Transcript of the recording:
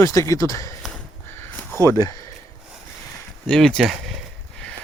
Ось такі тут ходи. Дивіться.